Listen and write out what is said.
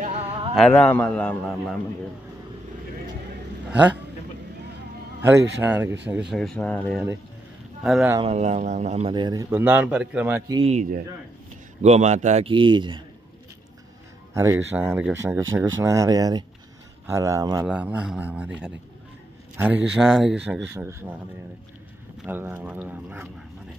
Hare Rama Rama Rama Rama Hare Hare. Hare Krishna Hare Krishna Krishna Krishna Hare Hare, Hare Rama Rama Rama Rama Hare Hare. Vrindavan Parikrama key Jai, గోమాతా key Jai. Hare Krishna Hare Krishna Krishna Krishna Hare Hare, Hare Rama Rama Rama Rama Hare Hare. Hare Krishna Hare Krishna Krishna Krishna Hare Hare, Hare Rama Rama Rama Rama Hare.